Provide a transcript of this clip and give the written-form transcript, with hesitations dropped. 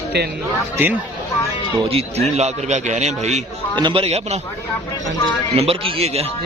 3। 3? लो जी, 3 लाख रुपया कह रहे हैं भाई। ये नंबर है क्या अपना? नंबर की ये क्या?